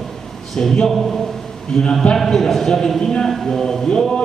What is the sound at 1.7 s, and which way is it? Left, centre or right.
A man's voice, centre.